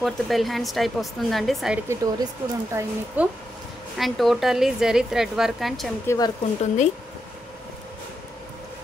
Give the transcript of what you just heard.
Fourth bell hands type వస్తుందండి. సైడ్కి డోరీస్ కూడా ఉంటాయి మీకు. And totally zari thread work and చమ్కీ work ఉంటుంది.